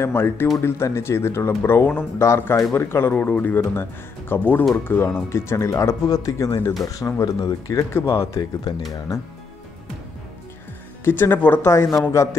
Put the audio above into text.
മൾട്ടിവുഡിൽ തന്നെ ചെയ്തിട്ടുള്ള ബ്രൗണും dark Ivory കളറോടുകൂടി വരുന്ന കബോർഡ് വർക്ക് കാണാം. കിച്ചണിൽ അടുപ്പ് കത്തിക്കുന്നതിന്റെ ദർശനം വരുന്നത് കിഴക്ക് ഭാഗത്തേക്ക് തന്നെയാണ്. കിച്ചണിന്റെ പുറത്തായി നമുക്ക്